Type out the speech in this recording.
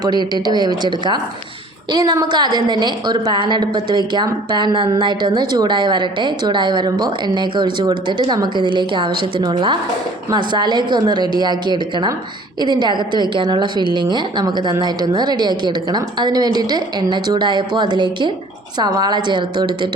പൊടി ഇട്ടിട്ട് വേവിച്ചെടുക്കാം. ഇനി നമുക്ക് ആദ്യം തന്നെ ഒരു പാൻ അടുപ്പത്ത് വയ്ക്കാം. പാൻ നന്നായിട്ടൊന്ന് ചൂടായി വരട്ടെ. ചൂടായി വരുമ്പോൾ എണ്ണയൊക്കെ ഒഴിച്ച് കൊടുത്തിട്ട് നമുക്കിതിലേക്ക് ആവശ്യത്തിനുള്ള മസാലയൊക്കെ ഒന്ന് റെഡിയാക്കി എടുക്കണം. ഇതിന്റെ അകത്ത് വെക്കാനുള്ള ഫില്ലിങ് നമുക്ക് നന്നായിട്ടൊന്ന് റെഡിയാക്കി എടുക്കണം. അതിന് വേണ്ടിയിട്ട് എണ്ണ ചൂടായപ്പോൾ അതിലേക്ക് സവാള ചേർത്ത് കൊടുത്തിട്ട്.